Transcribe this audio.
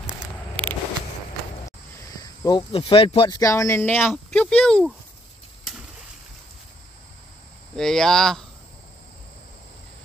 Well, the third pot's going in now. Pew pew. There you are.